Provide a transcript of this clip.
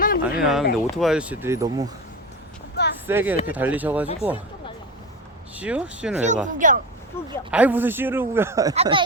아니야, 근데 오토바이 아저씨들이 너무 세게 이렇게 달리셔가지고. 씨유? 씨유는 왜 가? 구경. 구경. 아이, 무슨 씨유를 구경. 아빠.